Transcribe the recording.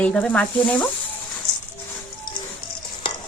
এইভাবে মাখিয়ে নেব।